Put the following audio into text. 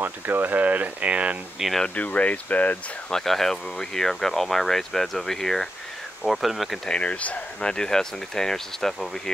Want to go ahead and, you know, do raised beds like I have over here. I've got all my raised beds over here, or put them in containers. And I do have some containers and stuff over here.